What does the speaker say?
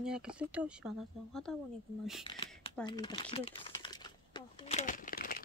이렇게 쓸데없이 많아서 하다 보니 그만 말이 막 길어졌어. 아, 힘들어.